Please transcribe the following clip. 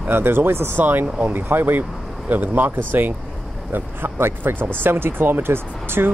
There's always a sign on the highway with markers saying, like for example, 70 kilometers to